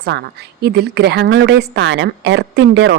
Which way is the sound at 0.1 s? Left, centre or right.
Right.